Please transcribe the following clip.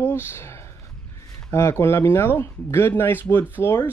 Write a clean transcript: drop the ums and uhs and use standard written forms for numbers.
Con laminado, good, nice wood floors.